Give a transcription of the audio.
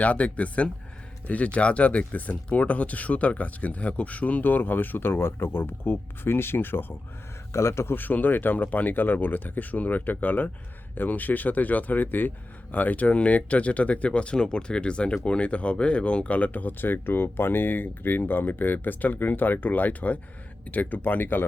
যা দেখতেছেন, এই যে যা যা দেখতেছেন পুরোটা হচ্ছে সুতার কাজ কিন্তু। হ্যাঁ, খুব সুন্দরভাবে সুতার ওয়ার্কটা করব, খুব ফিনিশিং সহ। কালারটা খুব সুন্দর, এটা আমরা পানি কালার বলে থাকি, সুন্দর একটা কালার। এবং সেই সাথে যথারীতি এটার নেকটা যেটা দেখতে পাচ্ছেন উপর থেকে ডিজাইনটা করে নিতে হবে। এবং কালারটা হচ্ছে একটু পানি গ্রিন বা আমি পেস্টাল গ্রিন তো আরেকটু লাইট হয়, এটা একটু পানি কালার।